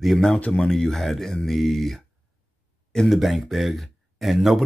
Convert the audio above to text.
The amount of money you had in the bank bag, and nobody.